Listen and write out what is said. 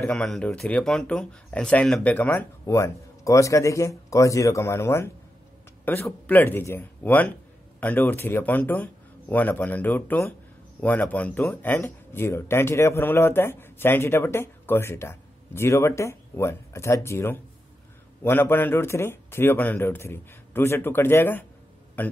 का मान √3/2 and sign 90 का मान 1। कॉस का देखिए, कॉस 0 का मान 1। अब इसको पलट दीजिए, 1 √3/2, 1 upon √2, 1 upon 2 and 0। Tan theta का फॉर्मूला होता है साइन थीटा बटे कॉस थीटा, 0 बटे 1 अर्थात 0, 1 upon √3, 3 upon √3, 2 से 2 कट जाएगा।